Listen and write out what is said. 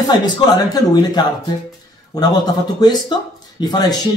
E fai mescolare anche a lui le carte. Una volta fatto questo, gli farai scegliere.